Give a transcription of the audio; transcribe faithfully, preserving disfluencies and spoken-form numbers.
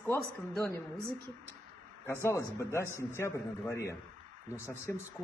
Московском доме музыки. Казалось бы, да, сентябрь на дворе, но совсем скоро.